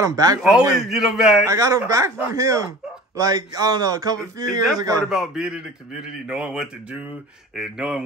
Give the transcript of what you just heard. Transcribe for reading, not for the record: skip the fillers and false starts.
Them back from You always him. Get them back. I got them back from him. Like, I don't know, a couple few years ago. That part about being in the community, knowing what to do and knowing.